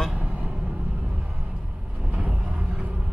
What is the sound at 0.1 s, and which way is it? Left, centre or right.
Vehicle, right.